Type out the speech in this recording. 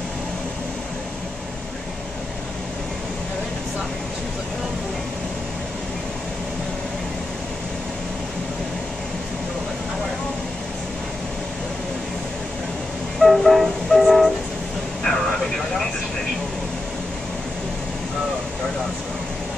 I ended up stopping. She was like, oh. I know. Now arriving at Sumida Station. Oh, Guard dogs.